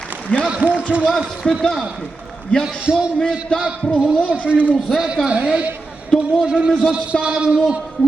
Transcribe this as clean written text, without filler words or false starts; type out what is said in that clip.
Я хочу вас спитати, якщо ми так проголошуємо зека геть, то може ми заставимо.